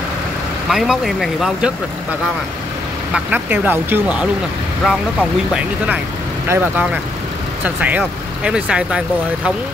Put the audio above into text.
Máy móc em này thì bao chất rồi bà con à. Mặt nắp keo đầu chưa mở luôn nè, ron nó còn nguyên bản như thế này. Đây bà con nè, sạch sẽ không? Em này xài toàn bộ hệ thống.